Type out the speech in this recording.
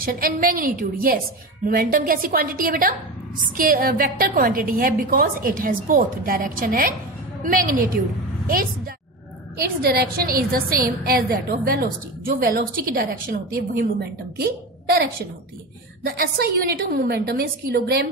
And magnitude. Yes, momentum कैसी quantity है बेटा? Vector quantity है because it has both direction and magnitude. Its direction is the same as that of velocity. जो velocity की direction होती है वही मोमेंटम की डायरेक्शन होती है। The SI unit of momentum is kilogram.